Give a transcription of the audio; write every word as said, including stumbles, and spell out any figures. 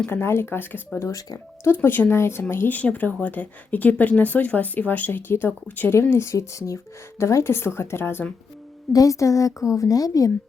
На каналі Казки з подушки. Тут починаються магічні пригоди, які перенесуть вас і ваших діток у чарівний світ снів. Давайте слухати разом. Десь далеко в небі.